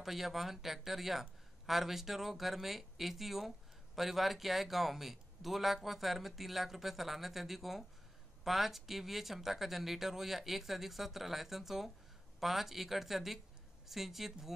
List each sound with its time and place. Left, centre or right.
0.0 s speech: centre